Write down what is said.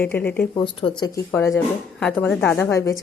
লেটে লেটেই পোস্ট হচ্ছে, কি করা যাবে। আর তোমাদের দাদা ভাই।